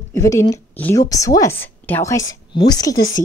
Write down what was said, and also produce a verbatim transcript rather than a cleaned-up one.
Über den Iliopsoas, der auch als Muskel des